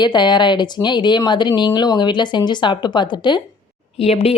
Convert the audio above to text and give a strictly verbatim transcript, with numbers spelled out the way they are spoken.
தயாராகிடுச்சிங்க. இதே மாதிரி நீங்களும் உங்கள் வீட்டில் செஞ்சு சாப்பிட்டு பார்த்துட்டு எப்படி.